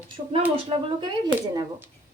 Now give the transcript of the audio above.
শুকনো মশলাগুলোকে আমি ভেজে নেব।